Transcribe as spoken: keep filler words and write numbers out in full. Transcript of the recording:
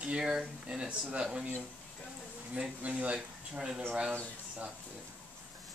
Gear in it so that when you make when you like turn it around and stuff, it.